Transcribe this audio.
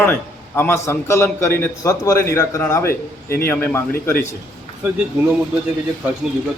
આમાં સંકલન કરીને સત્વરે નિરાકરણ આવે એની અમે માંગણી કરી છે. સર, જે જૂનો મુદ્દો છે કે જે ખર્ચની વિગત.